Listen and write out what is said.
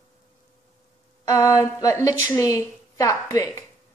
Like literally that big.